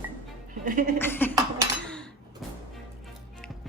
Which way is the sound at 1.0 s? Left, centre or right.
Centre.